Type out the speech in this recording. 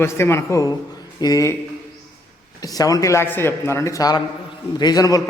వస్తే మనకు ఇది 70 ల్యాక్సే చెప్తున్నారండి. చాలా రీజనబుల్.